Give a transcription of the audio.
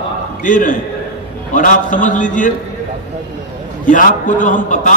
दे रहे हैं। और आप समझ लीजिए कि आपको जो हम बता